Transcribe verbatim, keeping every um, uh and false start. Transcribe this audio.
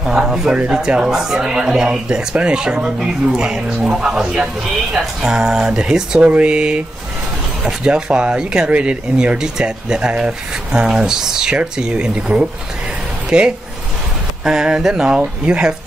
Uh, for the details about the explanation and uh, the history of Java, you can read it in your dictate that I have uh, shared to you in the group. Okay, and then now you have.